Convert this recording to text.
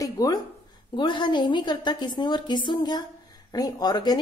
गुळ हा नेहमी करता किसणीवर किसून घ्या आणि ऑर्गॅनिक.